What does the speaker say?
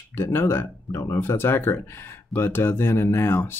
Didn't know that. Don't know if that's accurate, but then and now.